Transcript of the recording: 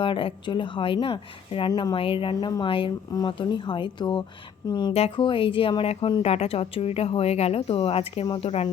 আর actually হয় না রান্না, মায়ের রান্না মায়ের মতনই হয়। তো দেখো এই যে আমার এখন ডাঁটা চচ্চড়িটা হয়ে গেল। তো আজকের মতো রান্না।